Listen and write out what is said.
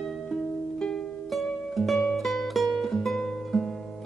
(no speech)